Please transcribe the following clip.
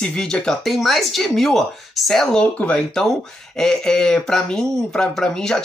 Vídeo aqui, ó, tem mais de 1000, ó. Cê é louco, velho. Então, pra mim já